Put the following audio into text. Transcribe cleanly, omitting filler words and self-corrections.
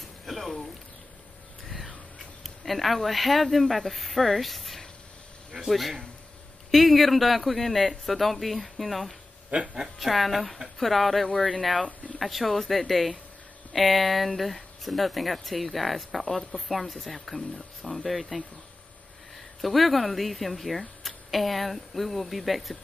Hello. And I will have them by the first. Yes, which ma'am. He can get them done quicker than that, so don't be, you know, trying to put all that wording out. I chose that day. And it's another thing I have to tell you guys about all the performances I have coming up. So I'm very thankful. So we're going to leave him here, and we will be back to